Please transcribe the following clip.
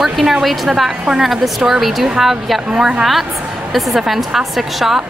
Working our way to the back corner of the store, we do have yet more hats. This is a fantastic shop.